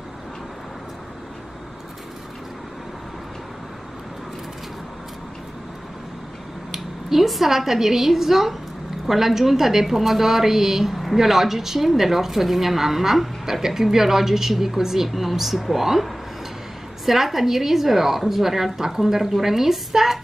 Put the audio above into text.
Insalata di riso con l'aggiunta dei pomodori biologici dell'orto di mia mamma, perché più biologici di così non si può. Salata di riso e orzo in realtà con verdure miste.